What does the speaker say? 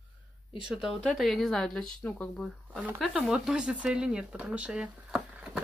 И что-то вот это, я не знаю, для, ну, как бы, оно к этому относится или нет, потому что я.